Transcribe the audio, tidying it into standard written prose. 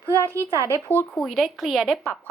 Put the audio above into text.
เพื่อที่จะได้พูดคุยได้เคลียร์ได้ปรับ